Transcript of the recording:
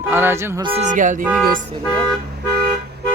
Aracın hırsız geldiğini gösteriyor.